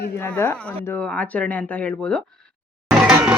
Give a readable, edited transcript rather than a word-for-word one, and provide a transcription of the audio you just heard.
ಈ ದಿನದ ಒಂದು ಆಚರಣೆ ಅಂತ ಹೇಳ್ಬೋದು.